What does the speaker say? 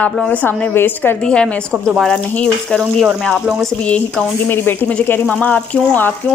आप लोगों के सामने वेस्ट कर दी है, मैं इसको अब दोबारा नहीं यूज़ करूँगी। और मैं आप लोगों से भी यही कहूँगी, मेरी बेटी मुझे कह रही मामा आप क्यों।